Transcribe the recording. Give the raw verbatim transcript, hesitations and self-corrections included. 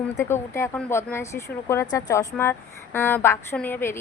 ঘুম থেকে উঠে এখন বদমাইশি শুরু করেছে, আর চশমার বাক্স নিয়ে বেরিয়ে।